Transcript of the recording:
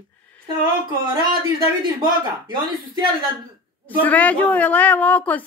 Šta oko radiš da vidiš Boga? I oni su htjeli da Sređuj levo oko.